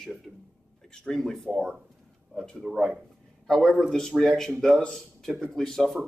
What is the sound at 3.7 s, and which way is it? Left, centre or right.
Speech, centre.